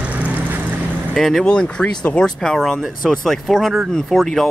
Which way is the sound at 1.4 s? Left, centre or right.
Centre.